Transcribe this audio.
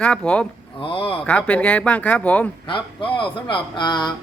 ครับผม อ๋อ ครับเป็นไงบ้างครับผม ครับก็สำหรับ